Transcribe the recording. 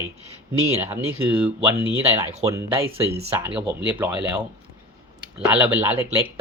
นี่นะครับนี่คือวันนี้หลาย ๆ คนได้สื่อสารกับผมเรียบร้อยแล้ว ร้านเราเป็นร้านเล็ก ๆ